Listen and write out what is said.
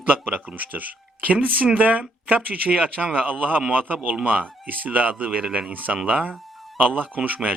Mutlak bırakılmıştır. Kendisinde kitap çiçeği açan ve Allah'a muhatap olma istidadı verilen insanla Allah konuşmayacak.